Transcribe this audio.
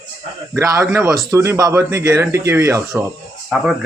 ગ્રાહકને વસ્તુની બાબતની ગેરંટી કેવી આપશો આપ? આપણે.